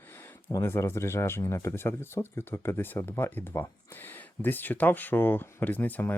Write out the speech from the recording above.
Вони зараз заряджені на 50%, то 52,2. Десь читав, що різниця має